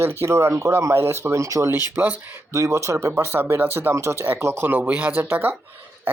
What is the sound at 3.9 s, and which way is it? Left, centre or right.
Speech, right.